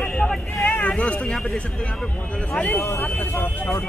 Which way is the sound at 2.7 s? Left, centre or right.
Left.